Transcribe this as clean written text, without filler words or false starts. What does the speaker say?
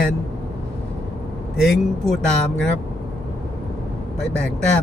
น ทิ้งผู้ตามครับ ไปแบ่งแต้ม